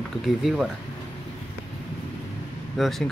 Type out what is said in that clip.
Cực kỳ VIP các bạn ạ. Rồi xin.